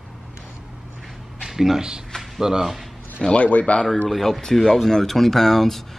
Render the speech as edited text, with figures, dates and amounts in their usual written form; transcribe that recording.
Be nice. But yeah, lightweight battery really helped too. That was another 20 pounds.